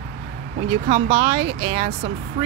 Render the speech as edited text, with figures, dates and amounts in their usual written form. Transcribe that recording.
when you come by, and some free